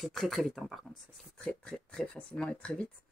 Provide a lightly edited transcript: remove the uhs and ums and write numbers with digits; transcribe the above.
lit très très vite, hein, par contre, ça se lit très très très facilement et très vite.